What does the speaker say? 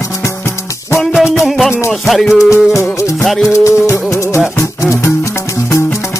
Bondo nyumbono sariyo sariyo.